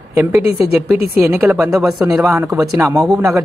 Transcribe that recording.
MPTC, ZPTC ఎన్నికల బందోబస్తు నిర్వహణకు వచ్చిన మహబూబ్ నగర్.